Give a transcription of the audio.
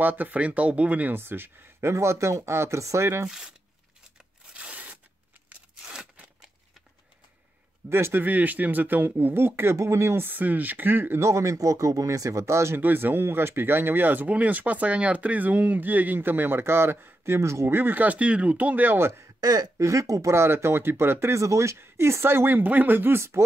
Empata frente ao Belenenses. Vamos lá então à terceira. Desta vez temos então o Luca Belenenses, que novamente coloca o Belenenses em vantagem, 2-1, Raspi ganha. Aliás, o Belenenses passa a ganhar 3-1, Dieguinho também a marcar. Temos Rubio e Castilho, Tondela a recuperar então aqui para 3-2 e sai o emblema do Sporting.